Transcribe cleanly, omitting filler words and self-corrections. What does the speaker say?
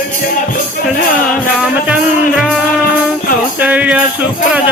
Ramachandra Kaushalya Supraja.